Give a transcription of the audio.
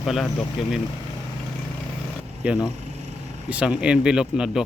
Pala, document. Yan o. Isang envelope na.